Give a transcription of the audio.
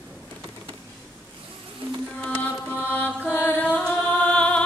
Napakara.